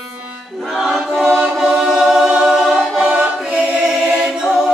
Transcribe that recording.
На кого покинув?